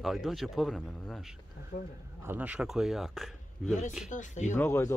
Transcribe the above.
Ali dođe povremeno, znaš. Ali znaš kako je jak, veliki. I mnogo je.